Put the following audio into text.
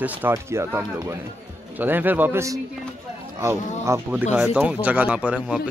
Start किया था हम लोगों ने। चलें फिर वापस, आओ आपको मैं दिखा देता हूँ जगह जहाँ पर है वहाँ पे।